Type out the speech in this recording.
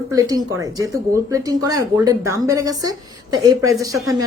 Plating করাই, যেহেতু gold plating করাই আর গোল্ডের দাম বেড়ে গেছে, তাই এই প্রাইসের সাথে আমি।